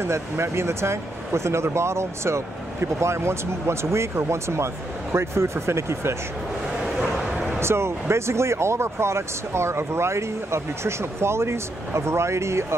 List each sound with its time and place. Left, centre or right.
0.0 s speech: right
7.0 s bow-wow: centre
7.6 s speech: right